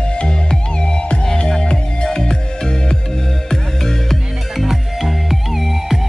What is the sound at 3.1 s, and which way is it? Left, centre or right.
Music, centre.